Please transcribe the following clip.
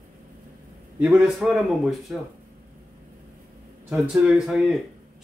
이분의 상을 한번 보십시오. 전체적인 상이.